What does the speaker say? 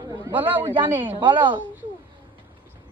বলো, ও জানে, বলো।